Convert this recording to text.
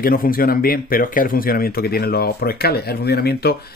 Que no funcionan bien, pero es que es el funcionamiento que tienen los ProScaler, es el funcionamiento.